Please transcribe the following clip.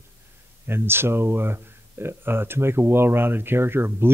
And so to make a well-rounded character, a